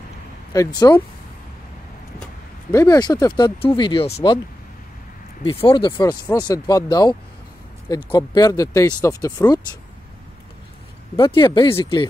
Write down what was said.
And so, maybe I should have done two videos, one before the first frost and one now, and compare the taste of the fruit. But yeah, basically,